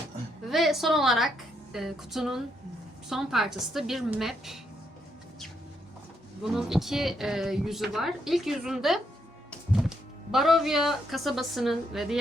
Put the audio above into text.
Ve son olarak kutunun son parçası da bir map. Bunun iki yüzü var. İlk yüzünde Barovia kasabasının ve diğer